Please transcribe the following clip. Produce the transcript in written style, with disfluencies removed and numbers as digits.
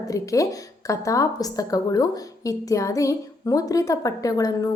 ಪತ್ರಿಕೆ, ಕಥಾ ಪುಸ್ತಕಗಳು ಇತ್ಯಾದಿ ಮುದ್ರಿತ ಪಠ್ಯಗಳನ್ನು.